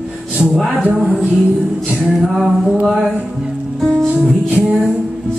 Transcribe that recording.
So why don't you turn on the light so we can